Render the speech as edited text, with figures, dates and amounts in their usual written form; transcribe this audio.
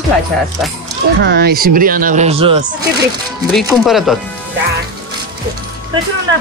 Place asta. Hai, și Briana vrea jos. Ce vrei? Bri cumpără tot. Da. Crăciunul.